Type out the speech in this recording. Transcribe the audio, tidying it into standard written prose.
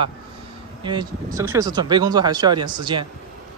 因为这个确实准备工作还需要一点时间。